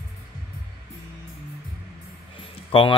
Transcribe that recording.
Còn.